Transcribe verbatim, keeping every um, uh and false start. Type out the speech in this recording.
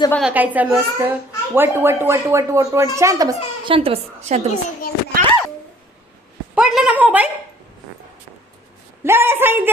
बघा काय चालू असतं. वट वट वट वट वट वट. शांत बस, शांत बस, शांत बस. आ! पडलं ना मोबाईल? लय सांगितलं.